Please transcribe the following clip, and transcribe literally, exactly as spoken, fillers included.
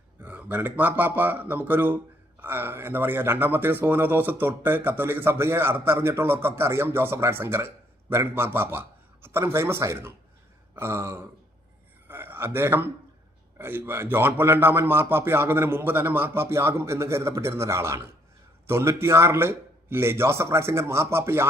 Benedict മാർപ്പാപ്പ നമുക്കൊരു ആ, എന്താ പറയുക, രണ്ടാമത്തെ സൂനഹദോസ് തൊട്ട് കത്തോലിക്ക സഭയെ അടുത്തറിഞ്ഞിട്ടുള്ളവർക്കൊക്കെ അറിയാം ജോസഫ് റാറ്റ്സിംഗർ ബെനഡിക്ട് മാർപ്പാപ്പ അത്രയും ഫേമസ് ആയിരുന്നു. ആ, അദ്ദേഹം ജോൺ പോൾ രണ്ടാമൻ മാർപ്പാപ്പയാകുന്നതിന് മുമ്പ് തന്നെ മാർപ്പാപ്പയാകും എന്ന് കരുതപ്പെട്ടിരുന്ന ഒരാളാണ്. തൊണ്ണൂറ്റിയാറില് ഇല്ലേ ജോസഫ് റാറ്റ്സിംഗർ മാർപ്പാപ്പയാ.